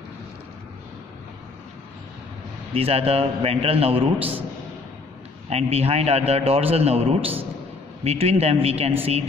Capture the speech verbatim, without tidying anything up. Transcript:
These are the ventral nerve roots, and behind are the dorsal nerve roots. Between them we can see